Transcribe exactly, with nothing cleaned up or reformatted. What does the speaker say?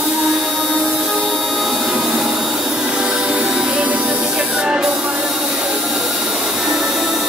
Mainit na si Chef sa luma.